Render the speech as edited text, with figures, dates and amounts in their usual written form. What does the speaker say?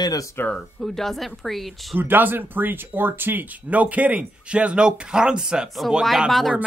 Minister. Who doesn't preach. Who doesn't preach or teach. No kidding. She has no concept of what God's word